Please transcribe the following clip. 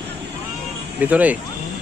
ভিতরে।